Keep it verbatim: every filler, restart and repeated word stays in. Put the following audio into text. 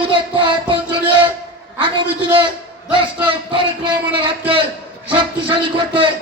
উদাত্ত আহ্বান জানিয়ে আগামী দিনে দেশটা তারেক রহমানের হাতকে শক্তিশালী করতে।